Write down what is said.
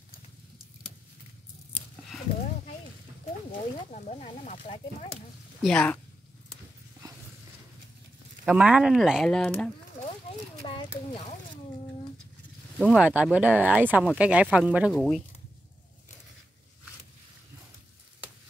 Bữa thấy cuốn bụi hết mà bữa nay nó mọc lại cái mới hả? Dạ. Cái má đó nó lẹ lên đó. Bữa thấy ba cưng nhỏ. Đúng rồi, tại bữa đó ấy xong rồi cái gãy phân bữa đó gụi.